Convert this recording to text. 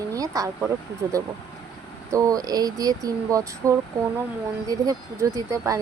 নিয়ে তারপরে পুজো দেবো। তো এই দিয়ে 3 বছর কোনো মন্দিরে পুজো দিতে পারি।